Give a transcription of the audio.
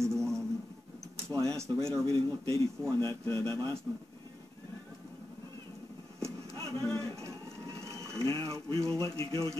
Either one of them. That's why I asked. The radar reading looked 84 on that last one. Now we will let you go.